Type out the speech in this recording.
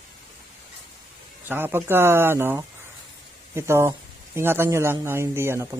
Saka pagka ano, ito, ingatan nyo lang na hindi ano, pag